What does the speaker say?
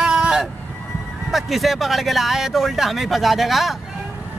किसे पकड़ के लाए तो उल्टा हमें फंसा देगा।